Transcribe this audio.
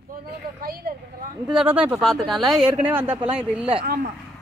இந்த தடவை தான் இப்போ பார்த்துருக்கான்ல, ஏற்கனவே வந்தப்பெல்லாம் இது இல்லை. ஆமாம்.